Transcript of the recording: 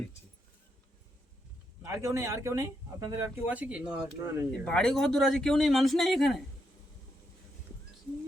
আর কেউ নেই? আর কেউ নেই? আপনাদের আর কেউ আছে কি? বাড়ি ঘর দূর আছে, কেউ নেই, মানুষ নেই এখানে? কি?